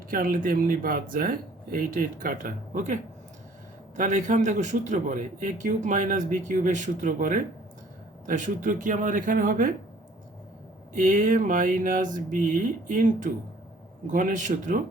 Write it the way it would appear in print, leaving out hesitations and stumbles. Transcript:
কাটলে তো এমনি বাদ যায়, এইট এইট কাটা। ওকে, তাহলে এখান দেখো সূত্র পড়ে, এ cube minus B কিউবের সূত্র পড়ে। তাই সূত্র কি আমার এখানে হবে? এ minus B into ঘনের সূত্র।